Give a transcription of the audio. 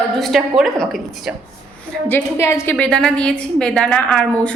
জুসটা করে তোমাকে দিচ্ছি, যাও। জেঠুকে আজকে বেদানা দিয়েছি, বেদানা আর মৌসুমি।